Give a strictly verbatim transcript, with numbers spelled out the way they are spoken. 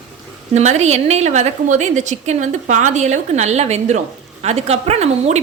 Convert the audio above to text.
இந்த மாதிரி எண்ணெயில் வதக்கும் போதே இந்த சிக்கன் வந்து பாதி அளவுக்கு நல்லா வெந்துடும். அதுக்கப்புறம் நம்ம மூடி.